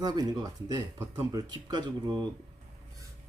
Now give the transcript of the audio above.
하고 있는 것 같은데 버턴볼 킵 가죽으로.